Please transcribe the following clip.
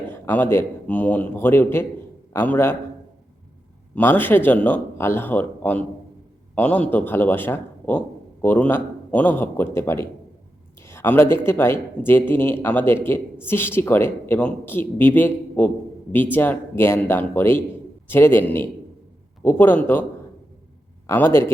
আমাদের মন ভরে ওঠে। আমরা মানুষের জন্য আল্লাহর অনন্ত ভালোবাসা ও করুণা অনুভব করতে পারি। আমরা দেখতে পাই যে তিনি আমাদেরকে সৃষ্টি করে এবং কি বিবেক ও বিচার জ্ঞান দান করেই ছেড়ে দেননি, উপরন্তু আমাদেরকে।